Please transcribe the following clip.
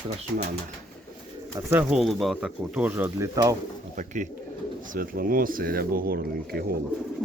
Страшна, нахуй. А це голуба отаку теж одлітав, отакий світлоносий, рябогорленький голуб.